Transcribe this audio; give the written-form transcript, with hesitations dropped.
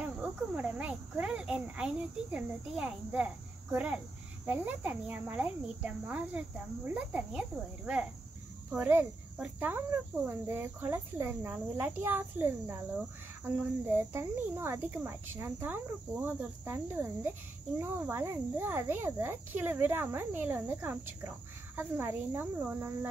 ஊக்கமுடைமை. குறள் எண் 595. குறள்: வெள்ள தனிய மலர் நீட்ட மாதர்தம் உள்ள தனிய உயர்வு. பொருள்: ஒரு தாமரைப்பூ வந்து குளத்துல இருந்தாலும் இல்லாட்டி ஆற்றுல இருந்தாலும் அங்கே வந்து தண்ணி இன்னும் அதிகமாச்சுன்னா தாமரைப்பூவும் அதோட தண்டு வந்து இன்னும் வளர்ந்து அதை கீழே விடாமல் மேலே வந்து காமிச்சுக்கிறோம். அது மாதிரி நம்மளும் நம்மளோட.